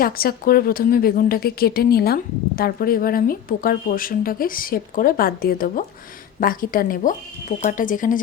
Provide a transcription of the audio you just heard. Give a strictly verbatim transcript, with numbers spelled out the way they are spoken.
চাকচাক করে প্রথমে বেগুনটাকে কেটে নিলাম। তারপরে এবার আমি পোকার পোর্শনটাকে শেপ করে বাদ দিয়ে দেবো, বাকিটা নেব। পোকাটা যেখানে।